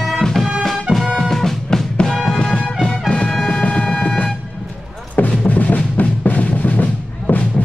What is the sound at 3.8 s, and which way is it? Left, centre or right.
Music, left.